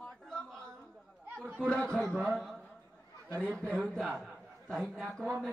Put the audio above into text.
कुरकुरा खइबा? अरे बेहुदा, ताही नाकवा में।